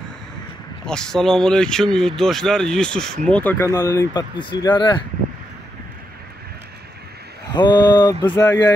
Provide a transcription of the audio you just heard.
Assalomu alaykum yurtdoshlar, Yusuf Moto kanalining podpischiklari. Xo'p, bizlarga.